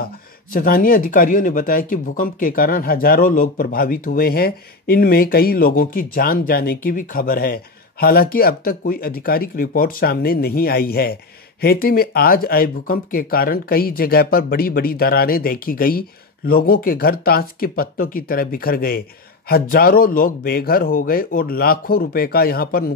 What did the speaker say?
स्थानीय अधिकारियों ने बताया कि भूकंप के कारण हजारों लोग प्रभावित हुए हैं। इनमें कई लोगों की जान जाने की भी खबर है। हालांकि अब तक कोई आधिकारिक रिपोर्ट सामने नहीं आई है। हैती में आज आए भूकंप के कारण कई जगह पर बड़ी बड़ी दरारें देखी गई। लोगों के घर ताश के पत्तों की तरह बिखर गए। हजारों लोग बेघर हो गए और लाखों रुपए का यहां पर।